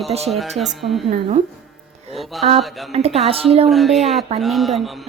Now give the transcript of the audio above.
మీతో షేర్ చేసుకుంటున్నాను. అంటే కాశీలో ఉండే ఆ 12.